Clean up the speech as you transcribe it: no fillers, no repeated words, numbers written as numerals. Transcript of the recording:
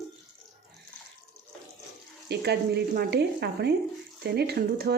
એકાદ મિનિટ માટે આપણે તેને ઠંડુ થવા.